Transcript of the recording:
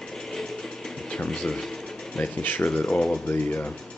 In terms of making sure that all of the